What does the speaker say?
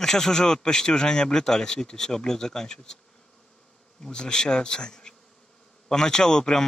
Сейчас уже вот почти уже не облетались, видите, все, облет заканчивается. Возвращаются они уже. Поначалу прям.